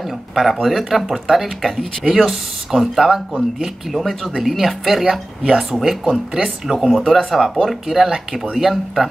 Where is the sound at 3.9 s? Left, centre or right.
Centre.